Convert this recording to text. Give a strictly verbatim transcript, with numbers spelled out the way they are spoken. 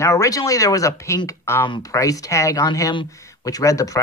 Now, originally there was a pink um, price tag on him, which read the price.